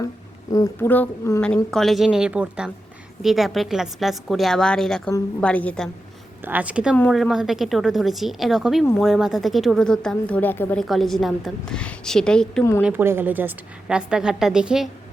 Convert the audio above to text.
পুরো মানে আমি কলেজে নেমে পড়তাম, দিয়ে তারপরে ক্লাস ফ্লাস করে আবার এরকম বাড়ি যেতাম। তো আজকে তো মোড়ের মাথা থেকে টোটো ধরেছি, এরকমই মোড়ের মাথা থেকে টোটো ধরতাম, ধরে একেবারে কলেজে নামতাম। সেটাই একটু মনে পড়ে গেল জাস্ট রাস্তাঘাটটা দেখে।